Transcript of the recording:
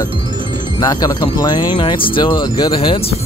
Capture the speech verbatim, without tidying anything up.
Not gonna complain, all right? Still a good hit.